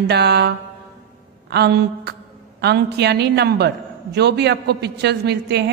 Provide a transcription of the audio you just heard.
अंडा, अंक, अंक यानी नंबर, जो भी आपको पिक्चर्स मिलते हैं।